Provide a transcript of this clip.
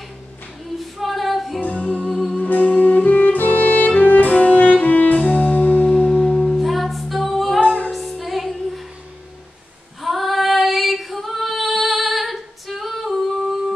In front of you. That's the worst thing I could do.